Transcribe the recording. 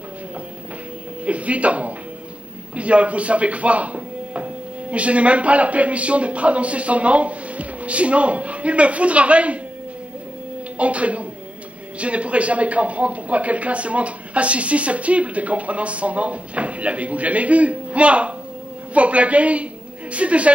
Évidemment, il y a vous savez quoi. Mais je n'ai même pas la permission de prononcer son nom. Sinon, il me foudrerait. Entre nous, je ne pourrais jamais comprendre pourquoi quelqu'un se montre si susceptible de qu'on prononce son nom. L'avez-vous jamais vu? Moi? Vous blaguez? C'est déjà